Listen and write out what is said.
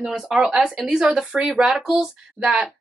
Known as ROS, and these are the free radicals that